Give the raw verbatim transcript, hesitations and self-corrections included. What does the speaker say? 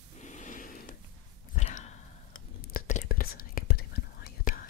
Fra tutte le persone che potevano aiutarmi.